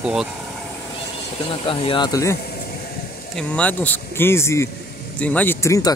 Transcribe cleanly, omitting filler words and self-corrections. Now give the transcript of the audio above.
Foto. Tá tendo uma carreata ali. Tem mais de uns 15, tem mais de 30.